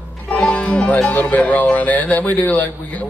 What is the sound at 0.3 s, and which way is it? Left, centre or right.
Speech, left.